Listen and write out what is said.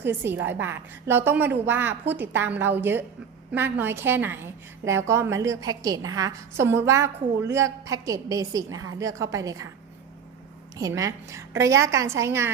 คือ 400 บาท เราต้องมาดูว่าผู้ติดตามเราเยอะมากน้อยแค่ไหน แล้วก็มาเลือกแพ็กเกจนะคะ สมมุติว่าครูเลือกแพ็กเกจ basic นะคะ เลือกเข้าไปเลยค่ะ เห็นไหมระยะการใช้งาน